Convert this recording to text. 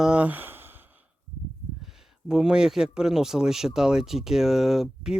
Бо ми їх як переносили, считали тільки пів.